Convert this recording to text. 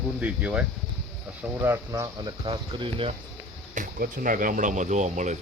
બુંદી કહેવાય. આ સૌરાષ્ટ્રના અને ખાસ કરીને કચ્છના ગામડામાં જોવા મળે છે.